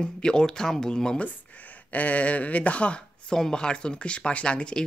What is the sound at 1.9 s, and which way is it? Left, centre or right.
Speech, left.